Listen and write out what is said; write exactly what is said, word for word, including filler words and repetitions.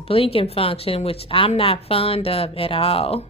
Blinking function, which I'm not fond of at all.